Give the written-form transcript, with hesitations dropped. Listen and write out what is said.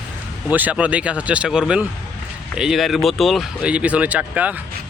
অবশ্যই আপনারা দেখে আসার চেষ্টা করবেন। এই যে গাড়ির বোতল, এই যে পিছনে চাক্কা।